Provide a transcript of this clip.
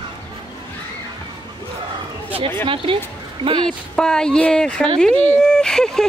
Смотри. И поехали.